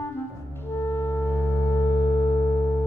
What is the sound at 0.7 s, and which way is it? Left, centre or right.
Music, left.